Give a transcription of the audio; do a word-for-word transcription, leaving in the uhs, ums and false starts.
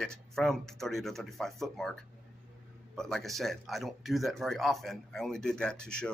From the thirty to thirty-five foot mark. But like I said, I don't do that very often. I only did that to show.